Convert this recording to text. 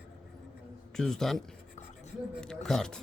Cüzdan, kart.